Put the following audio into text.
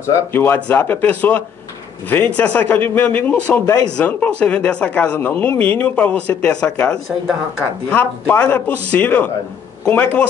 De WhatsApp, a pessoa vende essa casa. Eu digo, meu amigo, não são 10 anos para você vender essa casa, não. No mínimo para você ter essa casa. Isso aí dá uma cadeia. Rapaz, não é possível. Como é que você